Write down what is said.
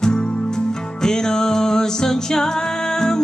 In our sunshine.